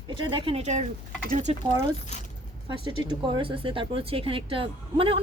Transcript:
এটা দেখেন, এটা হচ্ছে করস, ফার্স্ট এটা একটু করস আছে, তারপর হচ্ছে এখানে একটা মানে।